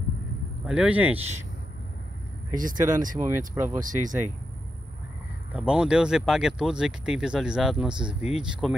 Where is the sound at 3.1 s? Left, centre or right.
Centre.